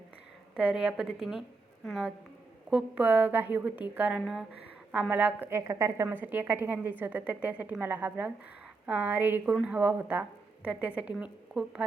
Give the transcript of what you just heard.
तर या पद्धतीने खूप घाई होती, कारण आम्हाला एका कार्यक्रमासाठी एका ठिकाणी जायचं होतं, तर त्यासाठी मला हा ब्लाऊज रेडी करून हवा होता. तर त्यासाठी मी खूप फास्ट.